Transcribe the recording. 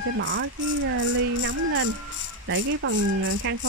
Sẽ bỏ cái ly nấm lên, để cái phần khăn.